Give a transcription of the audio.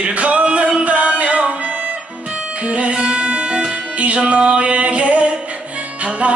걷는다면 그래 이제 너에게 달라.